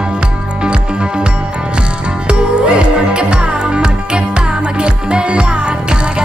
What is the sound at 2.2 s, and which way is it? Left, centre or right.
Music, right.